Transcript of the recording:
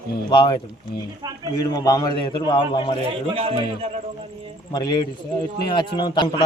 బావ అవుతాడు. వీడు మా బామ్మడిది అవుతాడు, బావ బామ్మడిది అవుతాడు. మరి లేడీస్ ఇట్లనే వచ్చిన.